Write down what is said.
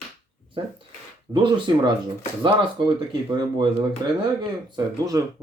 Все. Дуже всім раджу. Зараз, коли такі перебої з електроенергією, це дуже.